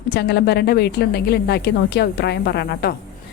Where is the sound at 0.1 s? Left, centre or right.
Left.